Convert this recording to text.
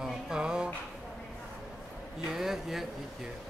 Oh, yeah.